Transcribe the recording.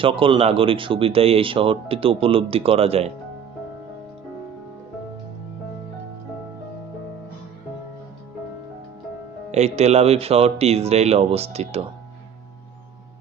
সকল নাগরিক সুবিধাই এই শহরটিতে উপলব্ধি করা যায়। এই তেল আবিব শহরটি ইসরায়েলে অবস্থিত।